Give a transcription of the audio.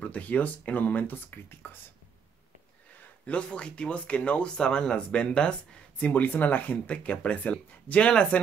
Protegidos en los momentos críticos. Los fugitivos que no usaban las vendas simbolizan a la gente que aprecia. Llega la cena.